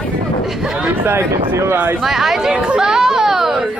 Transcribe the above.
Elisa, I can see your eyes. My eyes are closed.